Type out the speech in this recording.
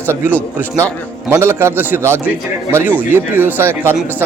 సభ్యులు కృష్ణ, మండల కార్యదర్శి రాజు మరియు ఏపీ వ్యవసాయ కార్మిక.